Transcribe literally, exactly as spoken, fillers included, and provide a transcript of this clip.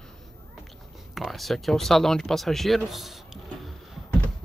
Ó, esse aqui é o salão de passageiros.